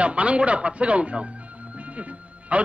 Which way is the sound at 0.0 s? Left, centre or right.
Right.